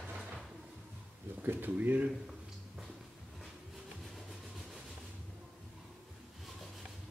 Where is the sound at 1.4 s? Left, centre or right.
Right.